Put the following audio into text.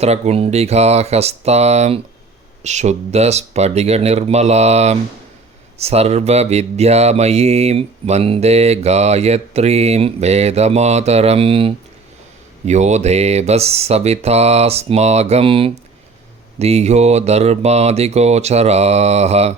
ரத்னகுண்டிகாஹஸ்தாம் சுத்தஸ்படிகநிர்மலாம் சர்வவித்யாமயீம் வந்தே காயத்ரீம் வேதமாதரம். யோ தேவः சவிதாஸ்மாகம் தியோ தர்மாதிகோச்சராः.